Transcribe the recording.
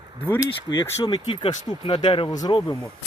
Дворічку, якщо ми кілька штук на дерево зробимо,